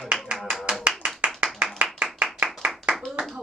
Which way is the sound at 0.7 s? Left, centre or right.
Right.